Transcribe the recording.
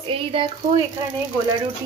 এই দেখো এখানে গোলা রুটি।